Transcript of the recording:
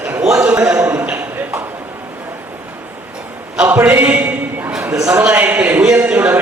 ஓ சொல்ல ஞாபகம். அப்படி இந்த சமுதாயத்தை உயர்த்திவிட.